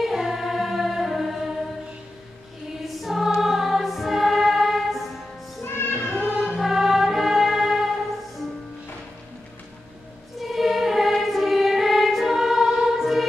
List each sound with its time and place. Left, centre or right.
0.0 s music: centre
2.8 s choir: centre
5.6 s music: left
6.3 s music: centre
10.4 s choir: centre
13.0 s music: centre